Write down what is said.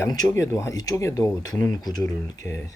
양쪽에도 이쪽에도 두는 구조를 이렇게.